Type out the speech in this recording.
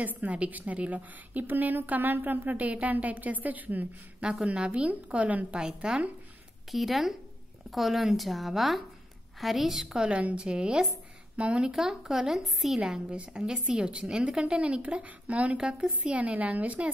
చేస్తున్నా డిక్షనరీలో. ఇప్పుడు నేను కమాండ్ ప్రాంప్ట్లో డేటా అని టైప్ చేస్తే చూడండి, నాకు Naveen colon Python, Kiran colon Java, Harish colon JS, Mounika colon C language, అంటే సి వచ్చింది. ఎందుకంటే నేను ఇక్కడ మౌనికాకు సి అనే లాంగ్వేజ్ని.